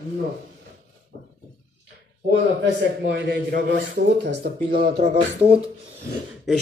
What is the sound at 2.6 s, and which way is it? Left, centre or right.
A man's voice, right.